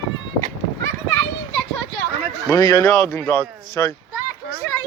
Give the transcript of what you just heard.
Hadi de yiyince çocuk. Bunu yeni aldın daha şey. Daha çocuğa.